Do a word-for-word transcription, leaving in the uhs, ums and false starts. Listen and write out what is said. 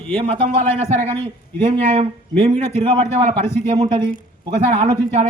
ఏ మతం వాళ్ళైనా సరే కానీ ఇదేం న్యాయం? మేము కూడా తిరగబడితే వాళ్ళ పరిస్థితి ఏముంటుంది? ఒకసారి ఆలోచించాలి.